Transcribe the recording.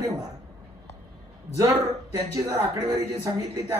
होणार. जर त्यांची जर आकडेवारी जी सांगितली त्या.